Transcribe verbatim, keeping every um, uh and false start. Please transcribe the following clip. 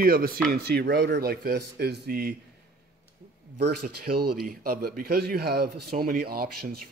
Of a C N C router like this is the versatility of it, because you have so many options.